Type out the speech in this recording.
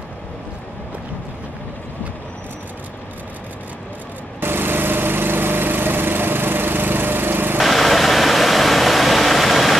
(no speech)